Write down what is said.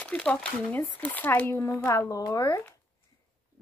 Pipoquinhas, que saiu no valor.